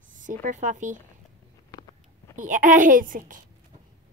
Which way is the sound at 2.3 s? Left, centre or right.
Right.